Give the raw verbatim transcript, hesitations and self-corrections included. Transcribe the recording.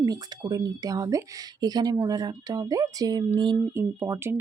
Mixed করে নিতে হবে। এখানে মনে রাখতে হবে যে মেন ইম্পর্টেন্ট।